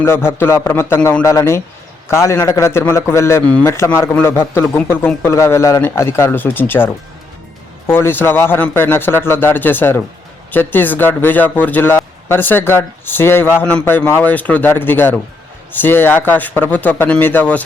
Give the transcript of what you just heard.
భక్తులు అప్రమత్తంగా ఉండాలని, కాలినడకన తిరుమలకు వెళ్లే మెట్ల మార్గంలో భక్తులు గుంపులు గుంపులుగా వెళ్లాలని అధికారులు సూచించారు. పోలీసుల వాహనంపై నక్సలైట్లు దాడి చేశారు. ఛత్తీస్గఢ్ బీజాపూర్ జిల్లా పర్సేగఢ్ సిఐ వాహనంపై మావోయిస్టులు దాడికి దిగారు. సిఐ ఆకాష్ ప్రభుత్వ పని మీద ఓ